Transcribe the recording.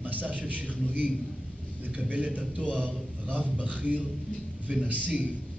מסע של שכנועים לקבל את התואר רב בכיר ונשיא.